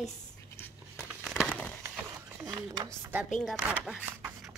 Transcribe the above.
Tembus, tapi nggak apa-apa.